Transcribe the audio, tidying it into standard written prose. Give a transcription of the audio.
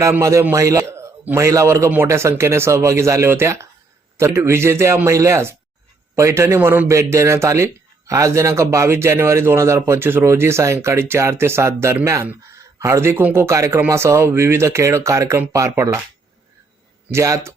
मध्ये महिला महिला वर्ग मोठ्या संख्येने सहभागी झाले होत्या. तर विजेत्या महिलास पैठणी म्हणून भेट देण्यात आली. आज दिनांक 22 जानेवारी 2025 रोजी सायंकाळी 4 ते 7 दरम्यान हळदी कुंकू कार्यक्रमासह विविध खेळ कार्यक्रम पार पडला, ज्यात.